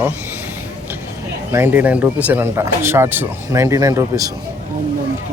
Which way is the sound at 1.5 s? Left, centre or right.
Centre.